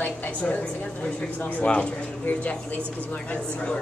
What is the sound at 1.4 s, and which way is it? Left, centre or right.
A man's voice, left.